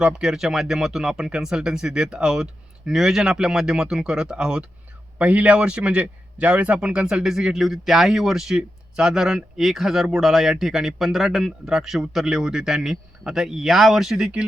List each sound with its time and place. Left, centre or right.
0.0 s a man's voice: centre
5.1 s a man's voice: right